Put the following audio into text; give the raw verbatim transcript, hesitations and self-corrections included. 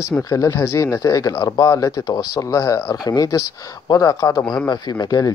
من خلال هذه النتائج الأربعة التي توصل لها أرخميدس وضع قاعدة مهمة في مجال.